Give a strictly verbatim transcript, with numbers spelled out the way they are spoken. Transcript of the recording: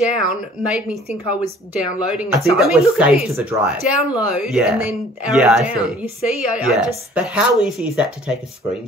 Down made me think I was downloading it. So, I think that was I mean, look at this. saved to the drive. Yeah. Download and then arrow down. Yeah, I see. You see, I, yeah. I just... But how easy is that to take a screenshot?